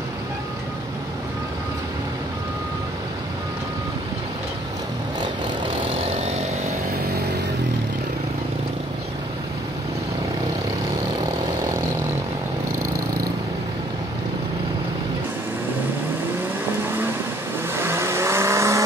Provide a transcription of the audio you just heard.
(no speech)